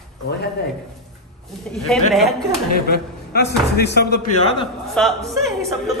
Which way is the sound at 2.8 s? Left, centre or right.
Left.